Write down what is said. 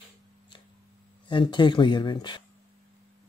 and take measurement.